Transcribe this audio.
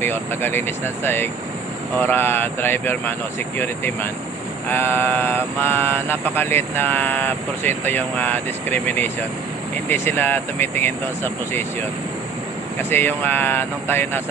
Or tagalinis ng sahig or driver man o security man, napakaliit na porsyento yung discrimination. Hindi sila tumitingin doon sa position. Kasi yung nung tayo nasa